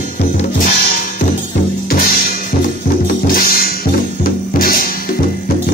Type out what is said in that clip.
(no speech)